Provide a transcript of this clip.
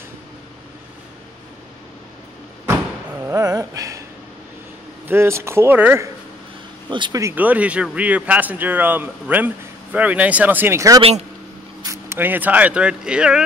All right. This quarter looks pretty good. Here's your rear passenger rim. Very nice. I don't see any curbing. Any tire thread.